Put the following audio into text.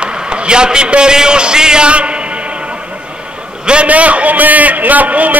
Για την περιουσία δεν έχουμε να πούμε.